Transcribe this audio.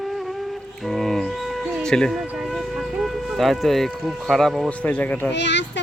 ও ছেলে, তাই তো, এ খুব খারাপ অবস্থায় জায়গাটা।